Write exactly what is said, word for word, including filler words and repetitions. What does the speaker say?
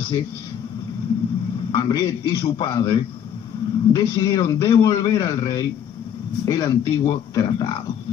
Henriette y su padre decidieron devolver al rey el antiguo tratado.